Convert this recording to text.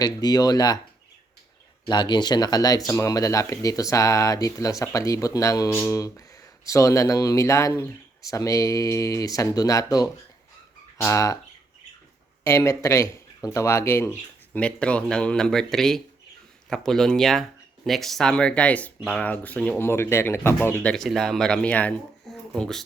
Diola. Lagi siya naka-live sa mga malalapit dito lang sa palibot ng zona ng Milan, sa may San Donato. M3 kung tawagin, metro ng number 3, Capologna. Next summer guys, baka gusto niyo umorder, nagpapa-order sila maramihan kung gusto.